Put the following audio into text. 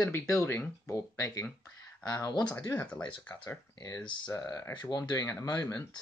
Going to be building, or making, once I do have the laser cutter, is actually what I'm doing at the moment.